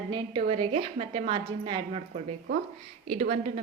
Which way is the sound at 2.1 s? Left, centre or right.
Right.